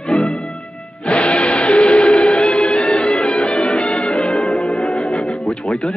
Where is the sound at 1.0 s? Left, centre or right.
Left.